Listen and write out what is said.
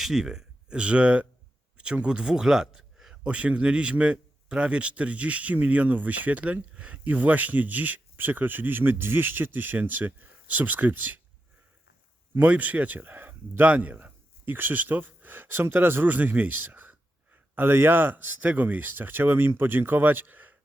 Szczęśliwy, że w ciągu 2 lat osiągnęliśmy prawie 40 milionów wyświetleń i właśnie dziś przekroczyliśmy 200 tysięcy subskrypcji. Moi przyjaciele Daniel i Krzysztof są teraz w różnych miejscach, ale ja z tego miejsca chciałem im podziękować.